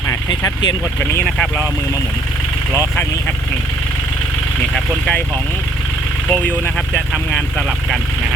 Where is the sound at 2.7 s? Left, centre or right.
Left.